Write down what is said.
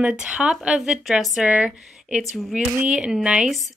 On the top of the dresser, it's really nice.